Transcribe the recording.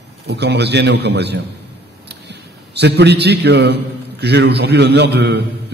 Aux Cambrésiennes et aux Cambrésiens. Cette politique que j'ai aujourd'hui l'honneur de